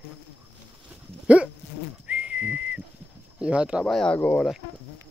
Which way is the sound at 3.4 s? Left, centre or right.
Centre.